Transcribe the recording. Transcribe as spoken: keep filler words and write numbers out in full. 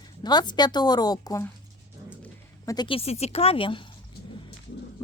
двадцять п'ятого року. Ми такі всі цікаві.